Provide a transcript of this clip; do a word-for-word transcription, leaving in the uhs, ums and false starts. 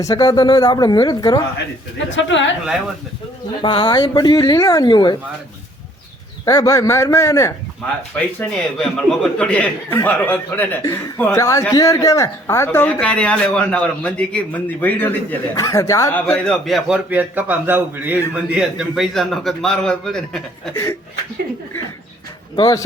સકાતો ન હોય તો આપણે મુહૂર્ત કરો. છોટું હાલ. હું લાવ્યો જ નથી. પણ આ અહીં પડ્યું લઈ લેવાનું હોય. એ ભાઈ, માર માં એને. મા- પૈસા નહીં ભાઈ, મારા મગજ થોડી મારવા પડે ને. તે આજ ઘેર કહેવાય આજ તો. બેકારી હાલે ઓરના ઓર મંદી કી મંદી ભઈડેલી જ છે લે. આજ હા ભાઈ, તો બે ફોર પી કપામ જવું પડ્યું એવી મંદી હે, તમે પૈસા નો કદ મારવા જ પડે ને. તો.